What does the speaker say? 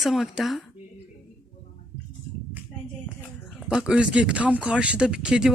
Basamak daha. Bence yeter Özge. Bak Özge, tam karşıda bir kedi.